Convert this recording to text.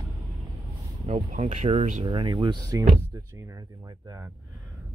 No punctures or any loose seam stitching or anything like that.